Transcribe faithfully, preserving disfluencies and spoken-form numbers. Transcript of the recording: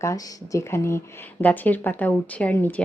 আকাশ, যেখানে গাছের পাতা উঠছে আর নিচে।